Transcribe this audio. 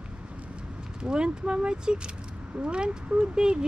Want mama chick? Want food, baby?